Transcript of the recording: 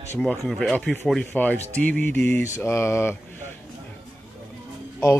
So I'm walking over LP45s, DVDs, all